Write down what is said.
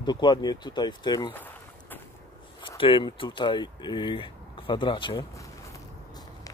Dokładnie tutaj w tym tutaj kwadracie.